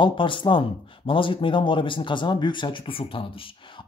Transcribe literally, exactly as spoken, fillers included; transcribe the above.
Alparslan, Malazgirt Meydan Muharebesi'ni kazanan Büyük Selçuklu Sultanı'dır.